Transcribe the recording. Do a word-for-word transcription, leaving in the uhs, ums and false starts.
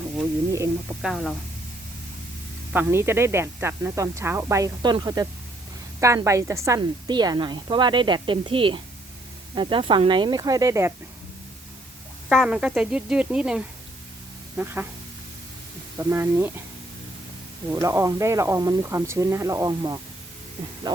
โอ้โหอยู่นี่เองนพเก้าเรา ฝั่งนี้จะได้แดดจัดนะตอนเช้าใบต้นเขาจะ ก้านใบจะสั้นเตี้ยหน่อย เพราะว่าได้แดดเต็มที่ แต่ฝั่งไหนไม่ค่อยได้แดด ก้านมันก็จะยืดยืดนิดนึง นะคะ ประมาณนี้ โอ้ละอองได้ละอองมันมีความชื้นนะละอองหมอก ละ